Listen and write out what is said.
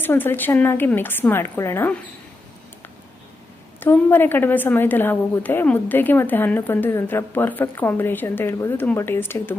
ಒಂದ್ಸಲ ಚೆನ್ನಾಗಿ ಮಿಕ್ಸ್ ಮಾಡ್ಕೊಳ್ಳೋಣ. ತುಂಬಾ ಕಡಿಮೆ ಸಮಯದಲ್ಲಿ ಆಗೋಗುತ್ತೆ. ಮುದ್ದೆಗೆ ಮತ್ತು ಅನ್ನಕ್ಕಂತೂ ಇದೊಂಥರ ಪರ್ಫೆಕ್ಟ್ ಕಾಂಬಿನೇಷನ್ ಅಂತ ಹೇಳ್ಬೋದು. ತುಂಬ ಟೇಸ್ಟಿಯಾಗಿ, ತುಂಬ.